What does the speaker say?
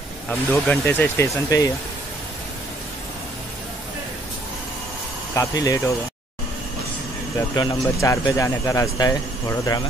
हम 2 घंटे से स्टेशन पे ही है, काफ़ी लेट हो गया। प्लेटफॉर्म नंबर 4 पे जाने का रास्ता है वडोदरा में।